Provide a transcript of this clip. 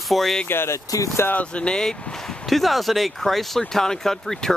For you, got a 2008 Chrysler Town & Country.